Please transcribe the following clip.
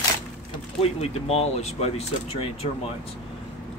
Completely demolished by these subterranean termites.